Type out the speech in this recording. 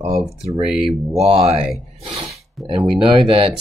of 3y. And we know that